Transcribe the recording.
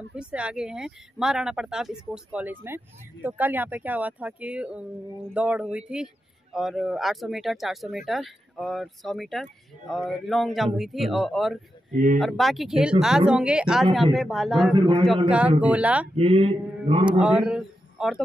हम फिर से आ गए हैं महाराणा प्रताप स्पोर्ट्स कॉलेज में। तो कल यहाँ पे क्या हुआ था कि दौड़ हुई थी और 800 मीटर, 400 मीटर और 100 मीटर और लॉन्ग जंप हुई थी और बाकी खेल आज होंगे। आज यहाँ पे भाला, चौका, गोला और तो।